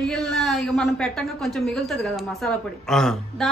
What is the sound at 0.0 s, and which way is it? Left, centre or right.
A woman's voice, centre.